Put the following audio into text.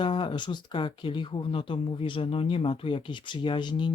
Szóstka kielichów, no to mówi, że no nie ma tu jakiejś przyjaźni.